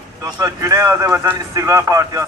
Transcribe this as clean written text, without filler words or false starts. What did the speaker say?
دوستلار، گونئی آذربایجان استقلال پارتیاسی.